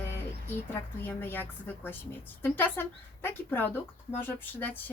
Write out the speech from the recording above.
i traktujemy jak zwykłe śmieci. Tymczasem taki produkt może przydać się.